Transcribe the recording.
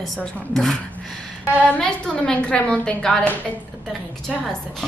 Այսօր։ Մեր տունը մենք ռեմոնտ ենք արել, այդտեղ ենք, չէ՞ հասել։